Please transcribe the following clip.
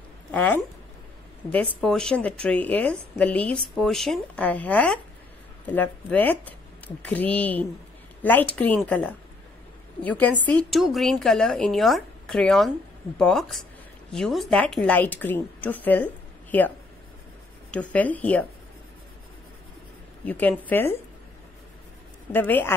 And this portion, the tree is the leaves portion, I have filled up with green, light green color. You can see two green color in your crayon box. Use that light green to fill here. To fill here. You can fill the way I